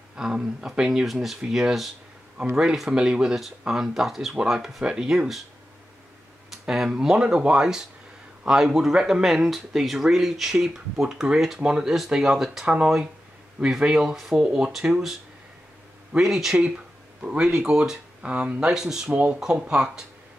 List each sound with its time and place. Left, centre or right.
0.1 s speech: centre
6.7 s speech: centre
14.4 s speech: centre
16.2 s speech: centre
17.2 s speech: right
18.2 s speech: right
18.7 s speech: centre